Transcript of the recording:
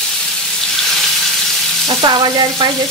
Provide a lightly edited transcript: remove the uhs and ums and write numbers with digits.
असा आवाज यायला पाहिजे.